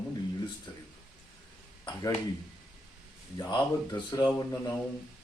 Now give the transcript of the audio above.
ಇಲ್ಲಿ ಇಳಿಸ್ತಾರೆ ಇವರು. ಹಾಗಾಗಿ ಯಾವ ದಸರಾವನ್ನು ನಾವು